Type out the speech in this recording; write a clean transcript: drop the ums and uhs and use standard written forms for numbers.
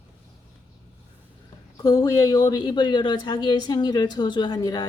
그 후에 욥이 입을 열어 자기의 생일을 저주하니라.